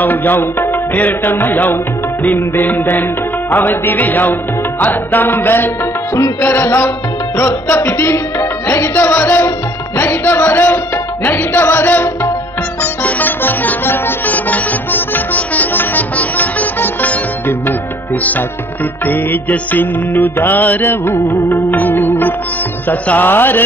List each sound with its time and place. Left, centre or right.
0.0 s music: left
19.0 s music: left